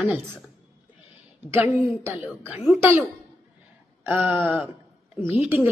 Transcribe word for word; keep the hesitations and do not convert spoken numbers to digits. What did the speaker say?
Channels గంటలు గంటలు meeting.